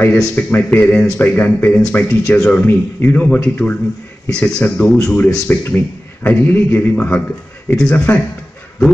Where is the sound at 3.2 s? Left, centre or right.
Centre.